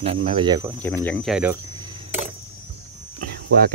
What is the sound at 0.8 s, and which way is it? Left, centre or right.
Speech, centre.